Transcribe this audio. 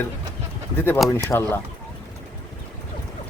দিতে পারবো ইনশাল্লাহ।